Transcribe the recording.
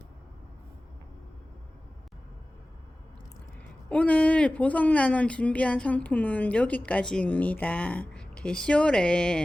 오늘 보석난원 준비한 상품은 여기까지입니다. 10월에.